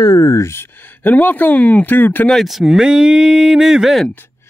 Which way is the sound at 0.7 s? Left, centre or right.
Left.